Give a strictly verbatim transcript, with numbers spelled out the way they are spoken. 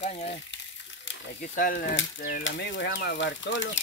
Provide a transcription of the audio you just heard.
Caña, eh. Aquí está el, este, el amigo, se llama Bartolo.